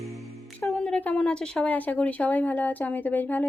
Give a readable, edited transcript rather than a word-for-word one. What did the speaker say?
নমস্কার বন্ধুরা, কেমন আছো সবাই? আশা করি সবাই ভালো আছো। আমি তো বেশ ভালো।